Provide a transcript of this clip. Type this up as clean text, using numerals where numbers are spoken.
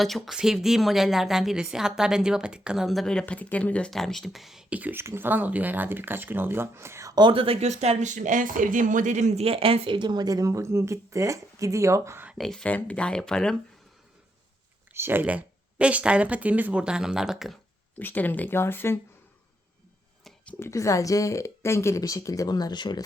Çok sevdiğim modellerden birisi. Hatta ben Diva Patik kanalında böyle patiklerimi göstermiştim. 2-3 gün falan oluyor herhalde, birkaç gün oluyor. Orada da göstermiştim en sevdiğim modelim diye. En sevdiğim modelim bugün gitti. Gidiyor. Neyse, bir daha yaparım. Şöyle 5 tane patiğimiz burada hanımlar, bakın. Müşterim de görsün. Şimdi güzelce dengeli bir şekilde bunları şöyle